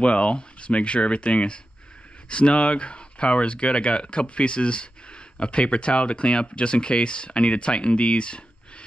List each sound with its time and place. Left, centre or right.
0.0 s speech: left